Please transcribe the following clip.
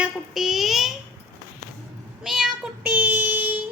குட்டி, மியா குட்டி.